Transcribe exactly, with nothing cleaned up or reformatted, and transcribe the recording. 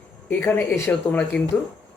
এখানে এসেও তোমরা কিন্তু।